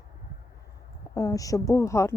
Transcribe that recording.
щоб був гарний.